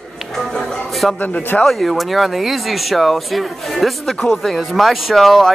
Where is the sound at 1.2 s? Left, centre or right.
Left.